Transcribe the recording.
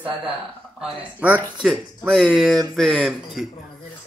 Sada one. Ma će, ma jebem ti.